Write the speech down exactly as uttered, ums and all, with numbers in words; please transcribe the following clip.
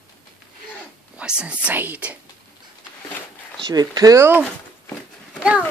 What's inside? Should we pull? No.